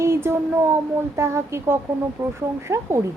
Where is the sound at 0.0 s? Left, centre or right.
Right.